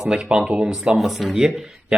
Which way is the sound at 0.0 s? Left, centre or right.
Centre.